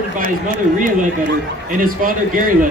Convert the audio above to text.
By his mother, Rhea Ledbetter, and his father, Gary Ledbetter.